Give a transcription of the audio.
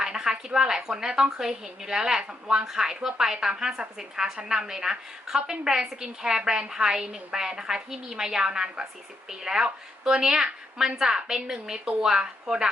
นะคะ คิดว่าหลายคนน่าจะต้องเคยเห็นอยู่แล้วแหละวางขายทั่วไปตามห้างสรรพสินค้าชั้นนำเลยนะ เขาเป็นแบรนด์สกินแคร์แบรนด์ไทยหนึ่งแบรนด์นะคะ ที่มีมายาวนานกว่า 40 ปีแล้ว ตัวเนี้ยมันจะเป็นหนึ่งในตัว Product